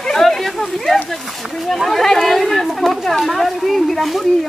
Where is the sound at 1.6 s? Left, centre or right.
Centre.